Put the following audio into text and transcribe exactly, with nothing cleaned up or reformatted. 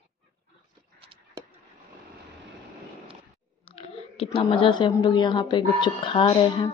कितना मज़ा से हम लोग यहाँ पे गुपचुप खा रहे हैं।